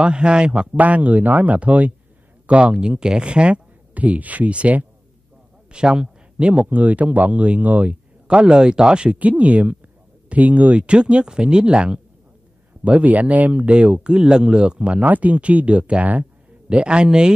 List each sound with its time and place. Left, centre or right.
0.0 s a man's voice: centre
0.7 s speech: right